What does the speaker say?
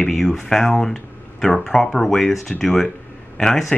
Maybe you found there are proper ways to do it. And I say